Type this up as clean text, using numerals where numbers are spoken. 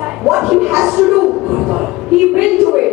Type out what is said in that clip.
What he has to do, he will do it.